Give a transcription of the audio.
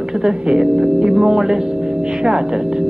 To the hip, he more or less shuddered.